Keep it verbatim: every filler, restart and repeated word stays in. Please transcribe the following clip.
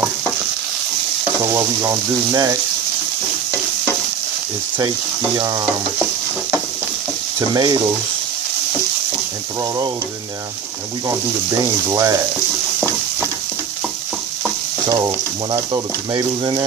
So what we gonna do next is take the um, tomatoes and throw those in there, and we gonna do the beans last. So when I throw the tomatoes in there,